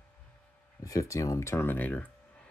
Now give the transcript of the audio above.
The 50 ohm terminator.